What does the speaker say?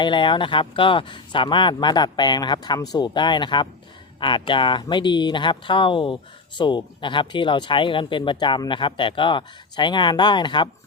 แล้วนะครับ ก็สามารถมาดัดแปลงนะครับทำสูบได้นะครับ อาจจะไม่ดีนะครับเท่าสูบนะครับที่เราใช้กันเป็นประจำนะครับ แต่ก็ใช้งานได้นะครับ